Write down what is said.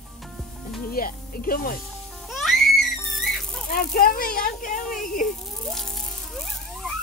Yeah, come on. I'm coming, I'm coming.